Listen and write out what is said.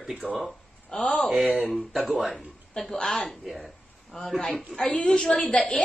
Pico. Oh. And Taguan. Taguan. Yeah. All right. Are you usually the it?